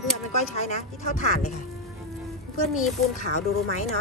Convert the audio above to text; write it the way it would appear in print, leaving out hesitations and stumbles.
เพื่อนไม่ก้อยใช้นะที่เท่าฐานเลยค่ะ เพื่อนมีปูนขาวโดโลไมต์เนาะ